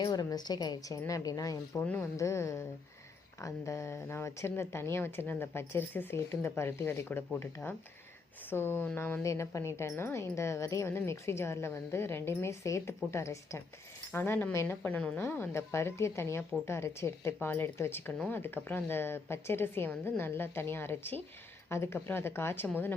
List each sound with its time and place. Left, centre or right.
0.0 s a woman's voice: left
1.8 s a woman's voice: left
2.1 s a woman's voice: left
9.2 s speech: left
14.1 s a woman's voice: left
14.5 s speech: left
14.8 s a woman's voice: centre
15.2 s a woman's voice: left